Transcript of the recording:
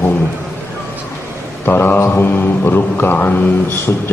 تراهم ركعا سجدا.